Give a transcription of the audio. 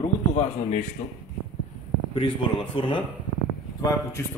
Другото важно нещо при избора на фурна, това е почистването.